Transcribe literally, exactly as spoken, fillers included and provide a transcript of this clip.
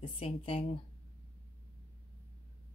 The same thing.